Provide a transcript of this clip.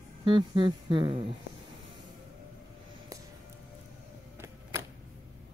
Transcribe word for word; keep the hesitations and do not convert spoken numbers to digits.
Hmm, hmm, hmm.